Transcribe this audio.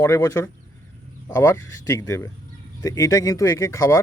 পরের বছর আবার স্টিক দেবে। তো এটা কিন্তু একে খাবার।